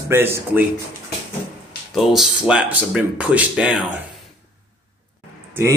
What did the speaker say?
Basically, those flaps have been pushed down. The